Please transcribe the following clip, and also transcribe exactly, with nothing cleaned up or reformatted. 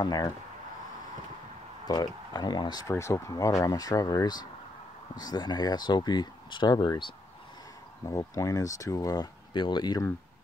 On there, but I don't want to spray soap and water on my strawberries. So then I got soapy strawberries. The whole point is to uh, be able to eat them.